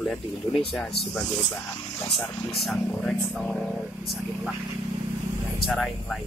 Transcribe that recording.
Di Indonesia sebagai bahan dasar pisang goreng atau bisa diolah dengan cara yang lain.